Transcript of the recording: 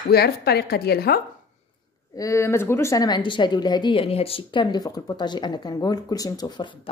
ويعرف الطريقة ديالها. ما تقولوش أنا ما عنديش هذه ولا هذه، يعني هادشي كامل اللي فوق ال potager أنا كنقول كلشي متوفر في الدار.